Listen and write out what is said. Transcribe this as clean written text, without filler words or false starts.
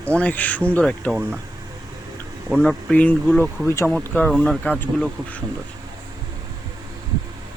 অনেক সুন্দর একটা ওড়না। ওড়নার প্রিন্টগুলো খুবই চমৎকার, ওড়নার কাজগুলো খুব সুন্দর।